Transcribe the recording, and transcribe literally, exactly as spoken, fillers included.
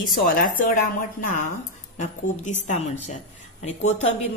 ही सोलां चड आमट ना, ना खूब दिसता मनशाक. आनी कोथंबीर.